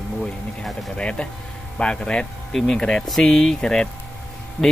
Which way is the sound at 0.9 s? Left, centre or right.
Centre.